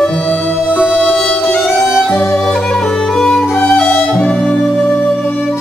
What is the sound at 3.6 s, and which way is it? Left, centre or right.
Music, left.